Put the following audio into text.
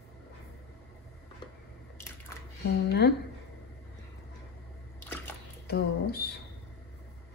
Una, dos.